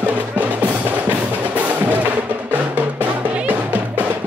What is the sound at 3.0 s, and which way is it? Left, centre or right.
Music, right.